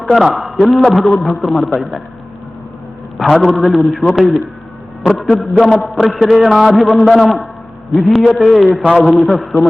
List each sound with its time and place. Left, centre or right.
0.0 s a man's voice: centre
3.2 s a man's voice: centre
8.8 s a man's voice: centre
9.1 s a man's voice: centre